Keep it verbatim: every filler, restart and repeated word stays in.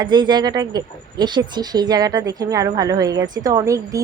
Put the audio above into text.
আর যেই জায়গাটা এসেছি সেই জায়গাটা দেখে আমি আরও ভালো হয়ে গেছি। তো অনেক দিন।